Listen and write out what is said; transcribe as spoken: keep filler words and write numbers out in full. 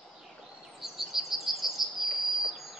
(no speech)